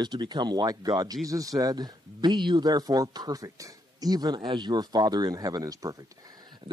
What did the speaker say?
Is to become like God. Jesus said, "Be you therefore perfect, even as your Father in heaven is perfect."